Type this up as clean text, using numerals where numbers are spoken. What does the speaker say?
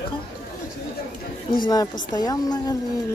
Не знаю, постоянная ли.